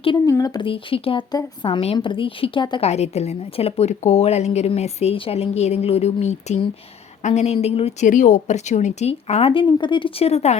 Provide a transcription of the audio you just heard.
ഒരിക്കലും നിങ്ങൾ പ്രതീക്ഷിക്കാത്ത സമയം, പ്രതീക്ഷിക്കാത്ത കാര്യത്തിൽ നിന്ന് ചിലപ്പോൾ ഒരു കോൾ, അല്ലെങ്കിൽ ഒരു മെസ്സേജ്, അല്ലെങ്കിൽ ഏതെങ്കിലും ഒരു മീറ്റിംഗ്, അങ്ങനെ എന്തെങ്കിലും ഒരു ചെറിയ ഓപ്പർച്യൂണിറ്റി. ആദ്യം നിങ്ങൾക്കതൊരു ചെറുതാണ്.